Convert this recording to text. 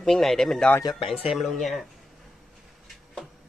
Miếng này để mình đo cho các bạn xem luôn nha.